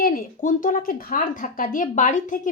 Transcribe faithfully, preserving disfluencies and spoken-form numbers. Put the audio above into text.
এনে কুন্তলাকে ঘাড় ধাক্কা দিয়ে বাড়ি থেকে।